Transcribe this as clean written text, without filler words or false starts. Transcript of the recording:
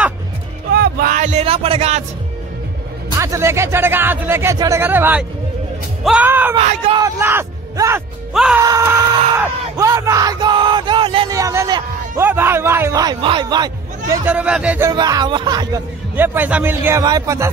ओ भाई लेना पड़ेगा आज, आज लेके चढ़ेगा, आज लेके चढ़ेगा रे भाई। ओ my God, last last, oh my God, ओ ले लिया ले लिया। ओ भाई भाई भाई भाई भाई, 300 रुपया, 300 रुपया, भाई ये पैसा मिल गया भाई, 50।